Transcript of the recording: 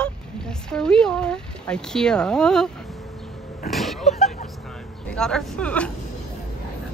Guess where we are? IKEA. We got our food.